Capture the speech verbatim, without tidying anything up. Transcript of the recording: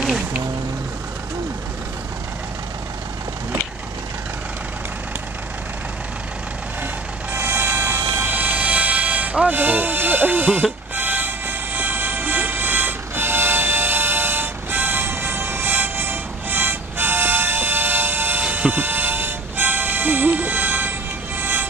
あ、上手。